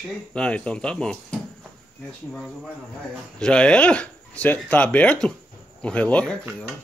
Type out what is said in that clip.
Ah, então tá bom. Não vazou mais não, já era. Já era? Tá aberto o relógio? Aberto aí, ó.